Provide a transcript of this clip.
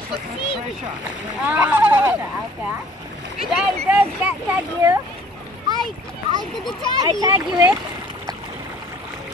Ah, okay. Guys, girls can't tag you. I gonna tag you. I tag you it.